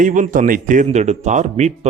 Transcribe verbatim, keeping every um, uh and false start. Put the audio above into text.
தேவன் தன்னை தேர்ந்தெடுத்தார். மீட்பர்.